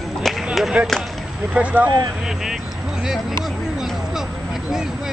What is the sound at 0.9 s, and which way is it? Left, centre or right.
Speech, centre.